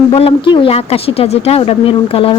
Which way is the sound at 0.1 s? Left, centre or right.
Left.